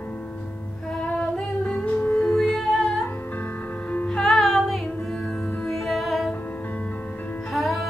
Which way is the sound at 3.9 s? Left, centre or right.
Centre.